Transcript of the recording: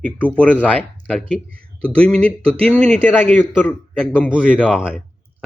একটু উপরে যায় আর কি। তো 2 মিনিট, তো 3 মিনিটের আগে উত্তর একদম বুঝিয়ে দেওয়া হয়।